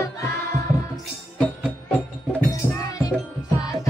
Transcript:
का?